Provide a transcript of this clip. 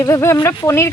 এভাবে আমরা পনির।